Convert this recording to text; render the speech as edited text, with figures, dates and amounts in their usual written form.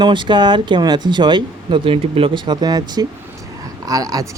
নমস্কার, কেমন আছেন সবাই? নতুন একটি ব্লগে স্বাগত জানাচ্ছি। আর আজকে।